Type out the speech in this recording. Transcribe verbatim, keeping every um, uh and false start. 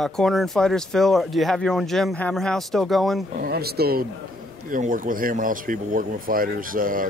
Uh, corner and fighters, Phil, do you have your own gym, Hammer House, still going? Uh, I'm still, you know, working with Hammer House people, working with fighters. Uh,